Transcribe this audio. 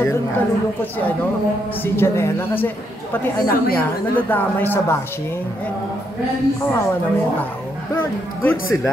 Doon nalulungkot si Janella kasi pati anak niya nadadamay sa bashing. Eh, kawawa naman yung tao. Pero good sila.